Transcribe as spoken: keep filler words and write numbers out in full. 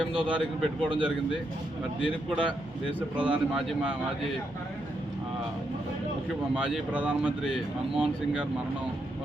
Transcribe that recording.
ఎనిమిదో తారీఖున పెట్టుకోవడం జరిగింది. మరి దీనికి కూడా దేశ ప్రధాని మాజీ మాజీ ముఖ్య మాజీ ప్రధానమంత్రి మన్మోహన్ సింగ్ గారి మరణం.